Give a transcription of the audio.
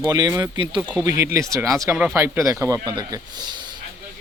ভলিউমে কিন্তু খুবই hit listed. আজকে আমরা 5টা দেখাবো আপনাদেরকে।